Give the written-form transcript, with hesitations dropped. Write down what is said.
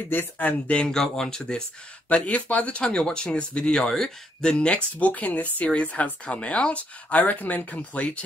This and then go on to this. But if by the time you're watching this video, the next book in this series has come out, I recommend completing